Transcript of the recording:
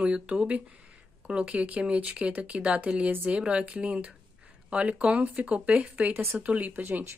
No YouTube. Coloquei aqui a minha etiqueta aqui da Ateliê Zebra, olha que lindo. Olha como ficou perfeita essa tulipa, gente.